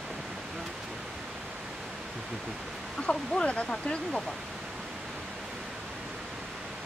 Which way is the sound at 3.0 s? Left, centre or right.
Centre.